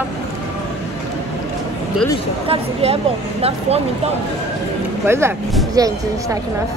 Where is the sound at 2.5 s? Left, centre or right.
Centre.